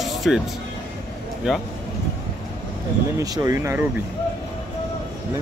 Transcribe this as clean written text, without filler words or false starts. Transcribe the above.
Street. Yeah? Let me show you Nairobi. Let